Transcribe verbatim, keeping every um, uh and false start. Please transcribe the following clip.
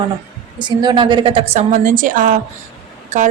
ఈ సింధు నాగరికతకు సంబంధించి ఆ.